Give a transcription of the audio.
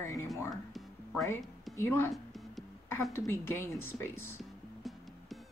Anymore, right? You don't have to be gay in space.